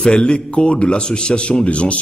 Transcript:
Fait l'écho de l'association des anciens.